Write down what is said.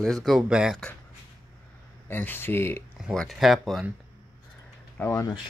Let's go back and see what happened. I want to